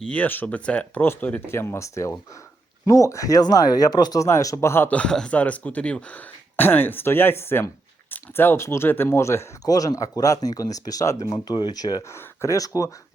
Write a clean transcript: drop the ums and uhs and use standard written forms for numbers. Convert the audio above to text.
Є, щоб це просто рідким мастилом. Ну, я знаю, я просто знаю, що багато зараз скутерів стоять з цим. Це обслужити може кожен акуратненько, не спеша, демонтуючи кришку.